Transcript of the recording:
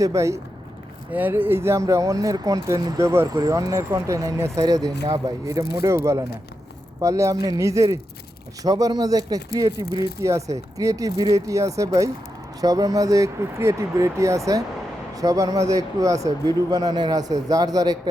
ভাই, এর এই যে আমরা অন্যের কন্টেন্ট ব্যবহার করি, অন্যের কন্টেন্ট এনে ছাইড়া দিই না ভাই, এটা মোটেও ভালো না। পারলে আপনি নিজের, সবার মাঝে একটা ক্রিয়েটিভিটি আছে, ক্রিয়েটিভিটি আছে ভাই, সবার মাঝে একটু ক্রিয়েটিভিটি আছে, সবার মাঝে একটু আছে ভিডিও বানানোর আছে, যার যার একটা।